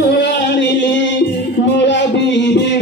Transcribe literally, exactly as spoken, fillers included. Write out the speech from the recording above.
ଆଣିଲି ମୂଳା।